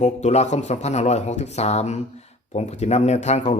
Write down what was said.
6 ตุลาคม 2563 ผมก็จะนำแนวทางของหล